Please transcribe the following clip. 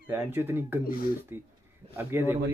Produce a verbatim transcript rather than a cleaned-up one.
बहन इतनी गंदी बेइज्जती। अब ये देखो।